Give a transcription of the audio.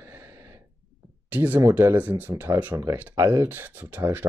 Diese Modelle sind zum Teil schon recht alt, zum Teil stammen